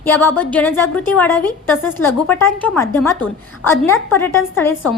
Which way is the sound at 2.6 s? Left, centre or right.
Centre.